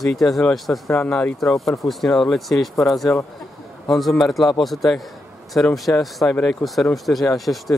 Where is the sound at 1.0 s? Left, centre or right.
Left.